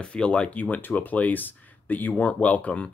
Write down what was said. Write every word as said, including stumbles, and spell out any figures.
Feel like you went to a place that you weren't welcome.